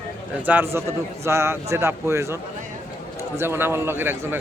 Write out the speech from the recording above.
যার যতটুকু যেটা প্রয়োজন। যেমন আমার লগের একজন।